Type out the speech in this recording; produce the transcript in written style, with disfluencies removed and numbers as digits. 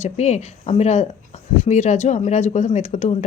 చెప్పి వీర్రాజు అమ్మిరాజు కోసం వెతుకుతూ ఉంటాడు.